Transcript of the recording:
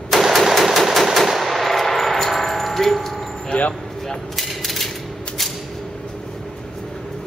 Read. Yep. Yep.